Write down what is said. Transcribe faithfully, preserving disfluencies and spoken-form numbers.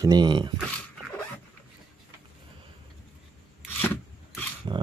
Ini.